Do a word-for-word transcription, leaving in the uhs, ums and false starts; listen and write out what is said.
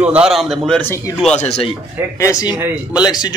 उधार आमदे मुलेर सिंह इडू आसे सही। ए सी मलिक।